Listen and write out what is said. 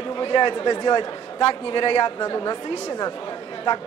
Они умудряются это сделать так невероятно, ну, насыщенно, так.